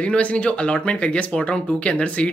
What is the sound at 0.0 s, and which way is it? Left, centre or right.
Speech, left.